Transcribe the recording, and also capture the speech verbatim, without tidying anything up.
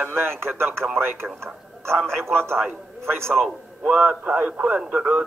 Ammaanka dalka Maraykanka. Taa maxay kula tahay, Faysalow? Waa ta ay ku andacood.